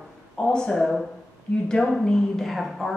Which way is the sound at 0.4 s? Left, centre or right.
Centre.